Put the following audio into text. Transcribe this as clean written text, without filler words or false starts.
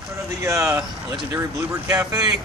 In front of the legendary Bluebird Cafe.